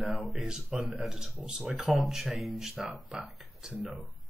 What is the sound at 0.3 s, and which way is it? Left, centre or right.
Speech, centre.